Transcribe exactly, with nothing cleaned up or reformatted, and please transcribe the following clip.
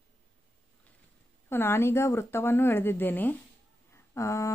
So ನಾನೀಗ ವೃತ್ತವನ್ನು ಎಳೆದಿದ್ದೇನೆ.